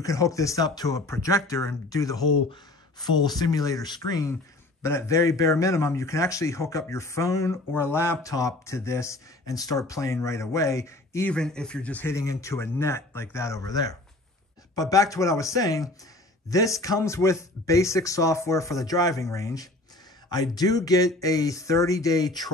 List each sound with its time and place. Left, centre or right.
0.0 s a man's voice: centre